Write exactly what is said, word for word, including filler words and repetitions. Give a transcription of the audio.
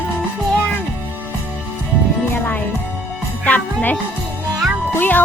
เพื่อน ไหนมีอะไร จับไหน อีกแล้ว คุยเอา